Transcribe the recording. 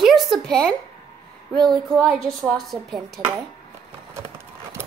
Here's the pin. Really cool. I just lost the pin today.